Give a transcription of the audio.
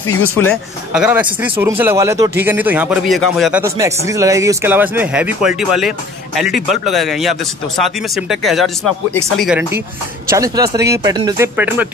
Useful है। अगर आप एक्सेसरीज शोरूम से लगवा ले तो ठीक है, नहीं तो यहाँ पर भी ये काम हो जाता है। तो इसमें एक्सेसरीज लगाई गई, उसके अलावा इसमें हैवी क्वालिटी वाले LED bulb लगाए गए हैं, ये आप देख सकते हो। साथ ही में सिमटेक के 1000, जिसमें आपको 1 साल की गारंटी, 40-50 तरह के पैटर्न मिलते हैं। पैटर्न।